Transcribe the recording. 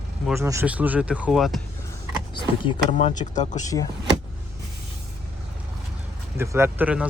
Можна щось ложити, ховати. Ось такий карманчик також є. Дефлектори на